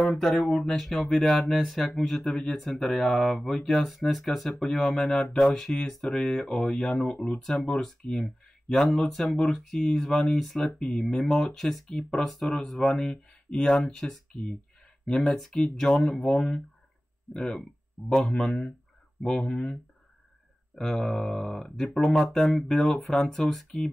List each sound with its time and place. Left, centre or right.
0.1 s speech: centre
9.1 s speech: centre
18.4 s speech: centre